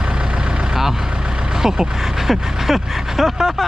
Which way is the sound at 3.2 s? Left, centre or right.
Centre.